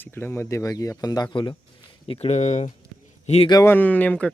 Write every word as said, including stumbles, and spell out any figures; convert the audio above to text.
इकडं मध्यभागी आपण दाखवलं. इकडं ही गव्हाण नेमकं.